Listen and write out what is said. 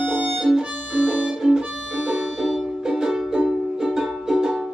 (no speech)